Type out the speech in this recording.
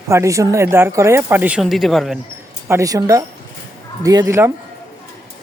Partition দাঁড় করাইয়া partition দিতে পারবেন। পার্টিশনটা দিয়ে দিলাম।